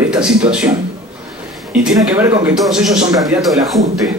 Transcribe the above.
Esta situación. Y tiene que ver con que todos ellos son candidatos del ajuste.